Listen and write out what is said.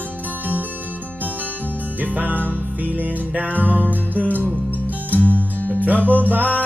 If I'm feeling down blue, or troubled by